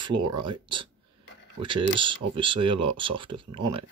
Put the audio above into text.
Fluorite, which is obviously a lot softer than onyx.